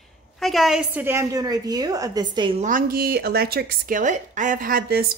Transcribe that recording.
Hi guys, today I'm doing a review of this DeLonghi electric skillet. I have had this